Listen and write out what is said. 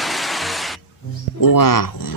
Wah.